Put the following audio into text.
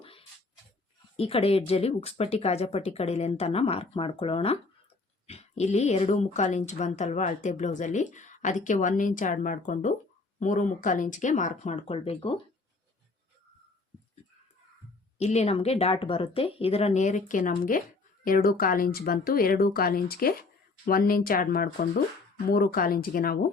ಈ ಕಡೆ ಎಡ್ಜಲ್ಲಿ ಉಕ್ಸ್ಪಟ್ಟಿ ಕಾಜಾಪಟ್ಟಿ ಕಡೆ ಲೆಂತನ್ನು ಮಾರ್ಕ್ ಮಾಡ್ಕೊಳ್ಳೋಣ. ಇಲ್ಲಿ 2.75 ಇಂಚ್ ಬಂತಲ್ವ ಅಳತೆ ಬ್ಲೌಸಲ್ಲಿ, ಅದಕ್ಕೆ 1 ಇಂಚ್ ಆ್ಯಡ್ ಮಾಡಿಕೊಂಡು 3.75 ಇಂಚ್ಗೆ ಮಾರ್ಕ್ ಮಾಡ್ಕೊಳ್ಬೇಕು. ಇಲ್ಲಿ ನಮಗೆ ಡಾಟ್ ಬರುತ್ತೆ. ಇದರ ನೇರಕ್ಕೆ ನಮಗೆ 2.25 ಇಂಚ್ ಬಂತು. 2.25 ಇಂಚ್ಗೆ 1 ಇಂಚ್ ಆ್ಯಡ್ ಮಾಡಿಕೊಂಡು 3.25 ಇಂಚ್ಗೆ ನಾವು.